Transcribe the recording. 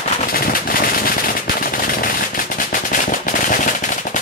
(no speech)